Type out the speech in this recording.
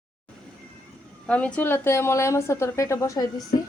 আমি চুলাতে মলাই মাছের তরকারিটা বসাই দিছি।